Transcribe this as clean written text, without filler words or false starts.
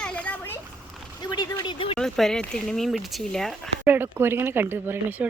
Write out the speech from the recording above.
നമ്മൾ പെരയെത്തിണ്ട്, മീൻ പിടിച്ചില്ല. ഇവിടെ കുരങ്ങനെ കണ്ടു പറയണ. പക്ഷെ.